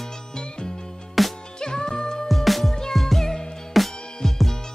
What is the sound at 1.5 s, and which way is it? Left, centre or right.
Music, left.